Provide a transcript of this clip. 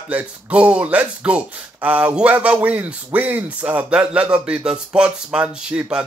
Let's go, let's go. Whoever wins, wins. Let there be the sportsmanship. And